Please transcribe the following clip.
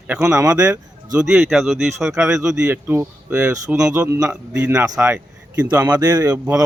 এখন আমাদের যদি এটা যদি সরকারের যদি একটু সুনজর না চায়, কিন্তু আমাদের বড়।